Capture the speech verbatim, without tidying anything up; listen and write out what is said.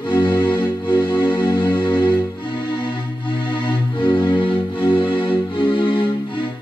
(no speech)